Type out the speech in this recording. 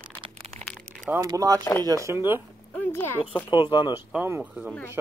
Tamam, bunu açmayacağız şimdi. Önce Yoksa tozlanır. Tamam mı kızım?